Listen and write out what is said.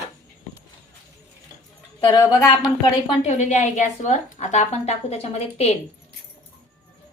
तर बघा, आपण कढई पण ठेवलेली आहे गॅसवर. आता आपण टाकू त्याच्यामध्ये तेल.